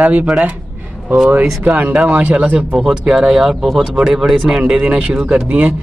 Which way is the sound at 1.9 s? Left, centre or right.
Right.